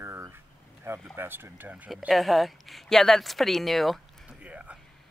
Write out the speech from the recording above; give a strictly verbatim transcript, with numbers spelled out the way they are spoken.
Have the best intentions. Uh-huh. Yeah, that's pretty new. Yeah.